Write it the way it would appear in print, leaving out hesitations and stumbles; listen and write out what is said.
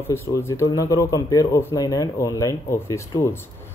Office tools دی تلنا کرو۔ Compare offline and online office tools.